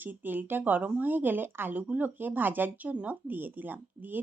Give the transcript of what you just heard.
তেলটা গরম হয়ে গেলে আলুগুলোকে ভাজার জন্য দিয়ে দিলাম। দিয়ে।